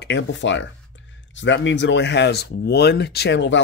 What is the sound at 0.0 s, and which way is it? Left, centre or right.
Speech, left.